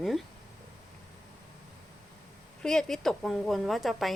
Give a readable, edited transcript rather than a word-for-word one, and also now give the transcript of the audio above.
เครียดวิตกกังวลว่าจะไป